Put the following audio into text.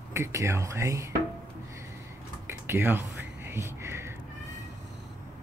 Good girl, hey? Good girl, hey?